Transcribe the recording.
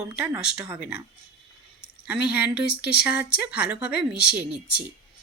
ফোমটা নষ্ট হবে না। আমি হ্যান্ড হুইস্কের সাহায্যে ভালোভাবে মিশিয়ে নিচ্ছি।